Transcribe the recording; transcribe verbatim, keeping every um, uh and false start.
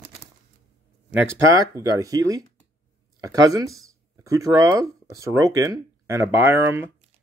Next pack, we got a Heatley, a Cousins, a Kucherov, a Sorokin, and a Byram.